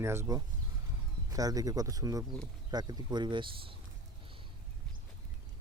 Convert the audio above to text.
নিয়ে আসবো। চারিদিকে কত সুন্দর প্রাকৃতিক পরিবেশ।